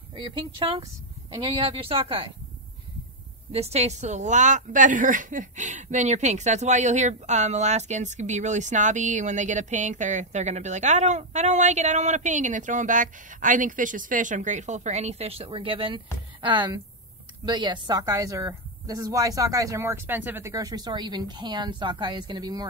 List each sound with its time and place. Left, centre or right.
0.1 s a woman's voice: centre
3.5 s a woman's voice: right